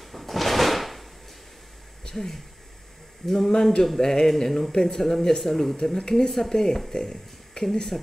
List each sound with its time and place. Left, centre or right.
0.0 s drawer open or close: centre
2.0 s speech: centre